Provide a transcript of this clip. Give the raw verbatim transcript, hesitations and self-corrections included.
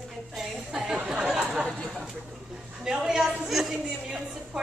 A good thing. Okay. Nobody else is using the immune support.